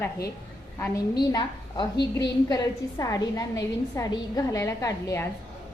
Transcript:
आहे. आणि मी ना ही ग्रीन कलरची साडी ना नवीन साडी घालायला काढली आज.